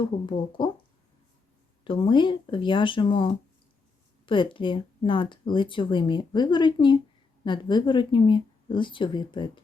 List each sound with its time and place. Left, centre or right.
0.3 s speech: centre
1.8 s speech: centre